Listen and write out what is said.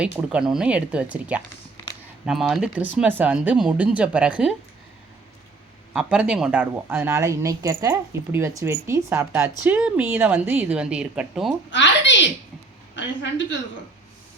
போய் கொடுக்கணும்னு எடுத்து வச்சிருக்கா. நம்ம வந்து கிறிஸ்மஸை வந்து முடிஞ்ச பிறகு அப்புறத்தையும் கொண்டாடுவோம். அதனால் இன்னைக்கு கேட்க இப்படி வச்சு வெட்டி சாப்பிட்டாச்சு. மீதம் வந்து இது வந்து இருக்கட்டும். ஆல்ரெடி என் ஃப்ரெண்டுக்கு இருக்கும்.